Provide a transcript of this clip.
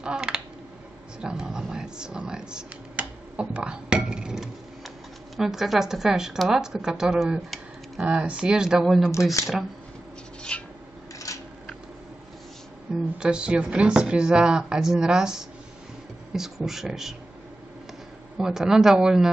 А, все равно ломается, ломается. Опа. Вот как раз такая шоколадка, которую съешь довольно быстро. То есть ее, в принципе, за один раз и скушаешь. Вот, она довольно